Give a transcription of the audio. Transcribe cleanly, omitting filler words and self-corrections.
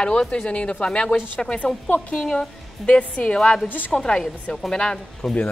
Garotos do Ninho do Flamengo. Hoje a gente vai conhecer um pouquinho desse lado descontraído seu, combinado? Combinado.